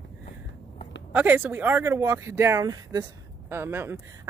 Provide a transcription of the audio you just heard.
Okay, so we are going to walk down this mountain.